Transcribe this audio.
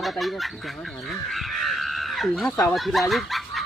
बताइए बस। कहाँ रहा? वहाँ से आवत ही राजू।